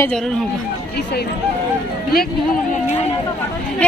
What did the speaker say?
जरूर होगा।